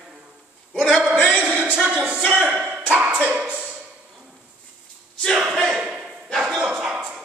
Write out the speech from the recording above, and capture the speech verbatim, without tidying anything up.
Want to have a dance in the church and serve cocktails. Champagne. That's still a cocktail.